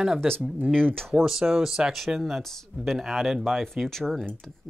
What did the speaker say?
Of this new torso section that's been added by Fewture, and